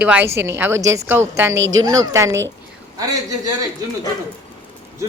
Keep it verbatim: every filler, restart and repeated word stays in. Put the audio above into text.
వాయిస్ని. అగో జెస్కా ఊపుతాంది, జున్ను ఊపుతాంది. అరే జ- జరే జున్ను జున్ను.